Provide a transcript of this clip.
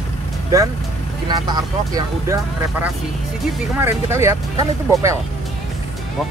Dan Kinata Artwork yang udah reparasi. Si GT kemarin kita lihat kan itu bopel.